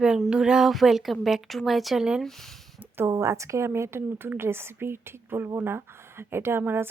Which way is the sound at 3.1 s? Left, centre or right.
Right.